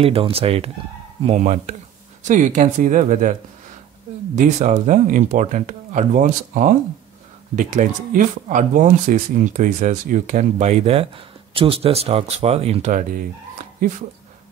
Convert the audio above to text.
Downside movement. So you can see the whether these are the important advance or declines. If advance is increases, you can buy the choose the stocks for intraday. If